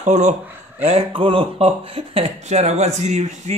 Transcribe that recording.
Eccolo, eccolo, c'era quasi riuscito.